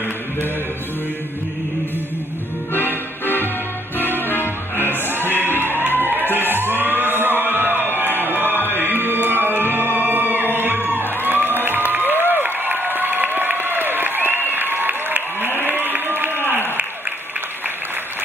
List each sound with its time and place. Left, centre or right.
4.0 s music: left
5.0 s music: right
8.5 s music: left
8.8 s music: right
11.9 s applause: right
15.8 s a sound: right